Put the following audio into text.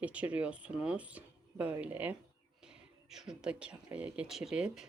geçiriyorsunuz. Böyle şuradaki araya geçirip.